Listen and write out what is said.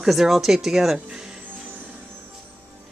Because they're all taped together.